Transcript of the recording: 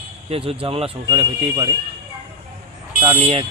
যে ঝুট ঝামেলা সংসারে হইতেই পারে, তা নিয়ে।